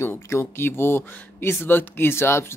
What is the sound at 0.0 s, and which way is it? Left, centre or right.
Speech, left.